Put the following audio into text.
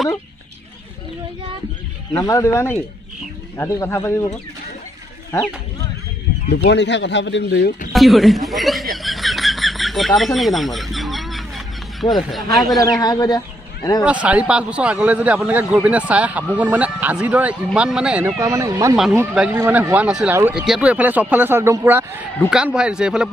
নাম্বাৰটো দিবা নেকি? ৰাতি কথা পাতিম আকৌ। হা, দুপৰ নিশা কথা পাতিম দুয়ো। তাত আছে নেকি নাম্বাৰটো? ক'ত আছে? হাই কৈ দিয়া, নাই হাই কৈ দিয়া। এনে 4-5 বছৰ আগলৈ যদি আপোনালোকে গৈ পিনে চাই, হাবুঙত মানে আজিৰ দৰে ইমান মানে এনেকুৱা মানে ইমান মানুহ কিবা কিবি মানে হোৱা নাছিল। আৰু এতিয়াতো এইফালে চবফালে চাওক, একদম পূৰা দোকান বহাই দিছে এইফালে।